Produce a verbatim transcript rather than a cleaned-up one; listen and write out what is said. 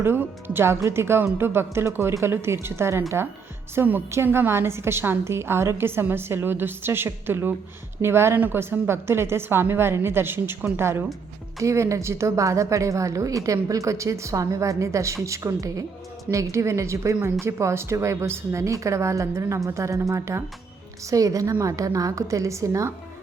జాగృతిగా ఉంటూ భక్తుల కోరికలు తీర్చుతారంట. సో ముఖ్యంగా మానసిక శాంతి, ఆరోగ్య సమస్యలు, దుష్టశక్తులు నివారణ కోసం భక్తులైతే స్వామివారిని దర్శించుకుంటారు. నెగిటివ్ ఎనర్జీతో బాధపడే వాళ్ళు ఈ టెంపుల్కి వచ్చి స్వామివారిని దర్శించుకుంటే నెగిటివ్ ఎనర్జీ పోయి మంచి పాజిటివ్ వైబ్ వస్తుందని ఇక్కడ వాళ్ళందరూ నమ్ముతారనమాట. సో ఇదన్నమాట నాకు తెలిసిన.